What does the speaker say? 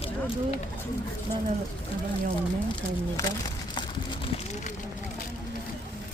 나는 가방이 없네. 저입니다.